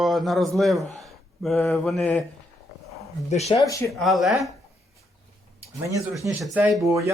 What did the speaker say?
На розлив вони дешевші, але мені зручніше цей, бо я.